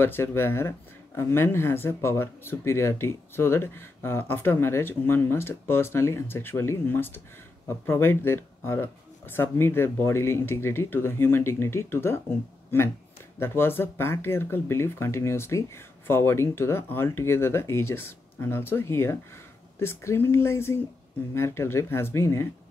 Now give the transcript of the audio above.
Culture where a man has a power superiority, so that after marriage woman must personally and sexually must provide their or submit their bodily integrity to the human dignity to the men. That was the patriarchal belief continuously forwarding to the altogether the ages. And also here, this criminalizing marital rape has been a